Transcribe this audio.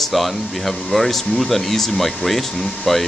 Done, we have a very smooth and easy migration by